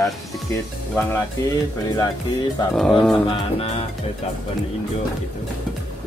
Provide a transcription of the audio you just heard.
Sedikit uang lagi, beli lagi babon sama anak, babon induk gitu.